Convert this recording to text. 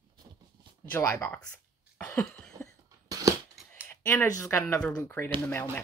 July box. And I just got another Loot Crate in the mail now.